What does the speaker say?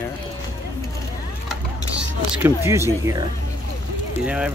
It's confusing here. You know,